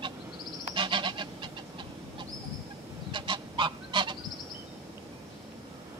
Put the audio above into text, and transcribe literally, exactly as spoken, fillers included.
(no speech)